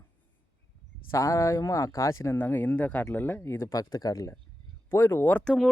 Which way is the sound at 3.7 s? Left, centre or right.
Left.